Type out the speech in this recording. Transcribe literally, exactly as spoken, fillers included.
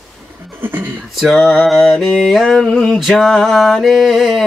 जाने अनजाने।